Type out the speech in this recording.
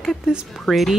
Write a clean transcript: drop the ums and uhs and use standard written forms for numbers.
Look at this pretty